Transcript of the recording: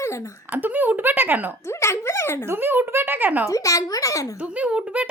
কেন? আর তুমি উঠবেটা কেন? তুমি ডাকবে না কেন? তুমি উঠবেটা কেন? তুমি ডাকবে না কেন? তুমি উঠবেটা।